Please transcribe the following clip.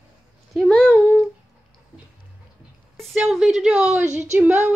Timão! Esse é o vídeo de hoje, Timão.